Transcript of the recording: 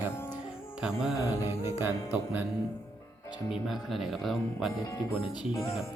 ครับ ถามว่าแรงในการตกนั้น จะมีมากขนาดไหนเราก็ต้องวัดด้วยฟิโบนัชชีนะครับ